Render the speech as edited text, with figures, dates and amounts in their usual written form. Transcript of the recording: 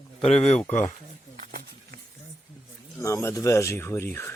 Прививка на медвежий горіх.